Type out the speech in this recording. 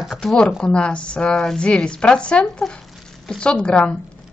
Творог у нас 9%, 500 грамм.